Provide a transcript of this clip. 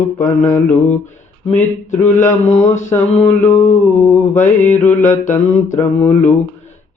నిరూపణలు, మిత్రుల మోసములు వైరుల తంత్రములు.